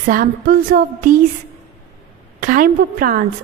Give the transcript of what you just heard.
Examples of these climber plants